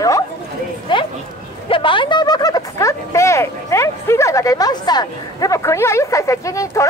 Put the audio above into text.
よ。ね。で、マイナンバーカード作って、ね、被害が出ました。でも国は一切責任取ら